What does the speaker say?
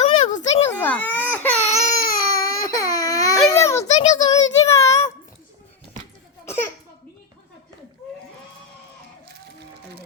울면 못생겼어. 울면 못생겼어. 울지 마.